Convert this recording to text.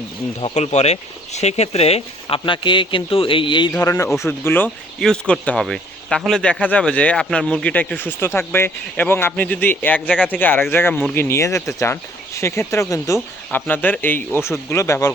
ধকল পড়ে, সেক্ষেত্রে আপনাকে কিন্তু এই ধরনের ওষুধগুলো ইউজ করতে হবে। তাহলে দেখা যাবে যে আপনার মুরগিটা একটু সুস্থ থাকবে এবং আপনি যদি এক জায়গা থেকে আরেক জায়গায় মুরগি নিয়ে যেতে চান, সেক্ষেত্রেও কিন্তু আপনাদের এই ওষুধগুলো ব্যবহার।